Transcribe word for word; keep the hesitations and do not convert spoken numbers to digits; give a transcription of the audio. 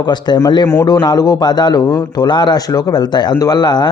వస్తాయి. మళ్ళీ మూడు నాలుగు పాదాలు తులారాశిలోకి వెళ్తాయి. అందువల్ల.